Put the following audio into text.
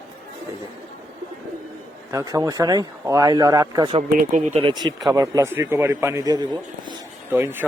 এই যে থাক, সমস্যা নেই। ও আইল আর আটকা সবগুলো কবুতরের ছিট খাবার প্লাস রিকভারি পানি দিয়ে দিব। তো।